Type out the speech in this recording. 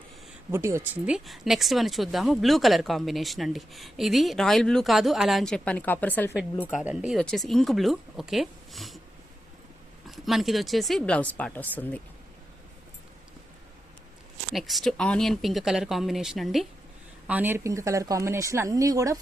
బుట్టి వచ్చింది. Next one చూద్దాము. Blue colour combination అండి. ఇది రాయల్ బ్లూ కాదు, అలా అని చెప్పని copper sulphate blue కాదండి. ఇది వచ్చేసి ink blue. Okay, మనకి ఇది వచ్చేసి బ్లౌజ్ పార్ట్ వస్తుంది. Next onion pink colour combination అండి. Onion pink colour combination అన్నీ కూడా.